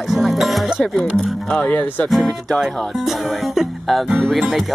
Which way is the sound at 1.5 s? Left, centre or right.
Left.